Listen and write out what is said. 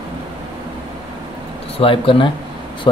तो स्वाइप करना है।